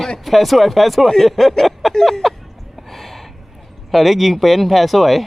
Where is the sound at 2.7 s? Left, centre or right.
Centre.